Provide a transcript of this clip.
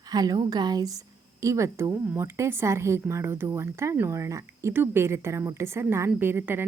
Hello guys, ಇವತ್ತು ಮೊಟ್ಟೆ ಸಾರು ಹೇಗೆ ಮಾಡೋದು ಅಂತ ನೋಡೋಣ. ಇದು ಬೇರೆ ಥರ ಮೊಟ್ಟೆ ಸಾರು, ನಾನು ಬೇರೆ ಥರ.